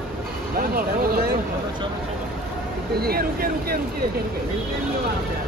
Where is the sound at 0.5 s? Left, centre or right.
Right.